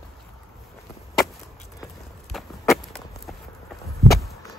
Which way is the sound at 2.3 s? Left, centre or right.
Centre.